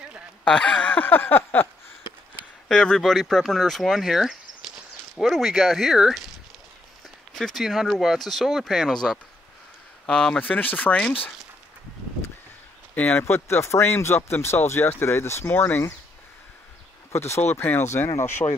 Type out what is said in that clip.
Hey everybody, Prepper Nurse 1 here. What do we got here? 1500 watts of solar panels up. I finished the frames, and I put the frames up themselves yesterday. This morning, I put the solar panels in, and I'll show you.